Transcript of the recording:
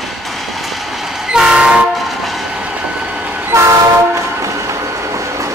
(no speech)